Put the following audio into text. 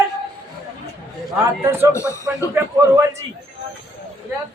7255 रुपया पोरवाल जी।